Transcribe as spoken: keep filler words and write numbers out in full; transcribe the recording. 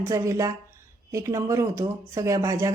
चवीला एक नंबर होतो सगळ्या भाज्या.